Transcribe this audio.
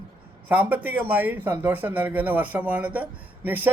സാമ്പത്തികമായി സന്തോഷം നൽകുന്ന വർഷമാണിത്. നിക്ഷേപ.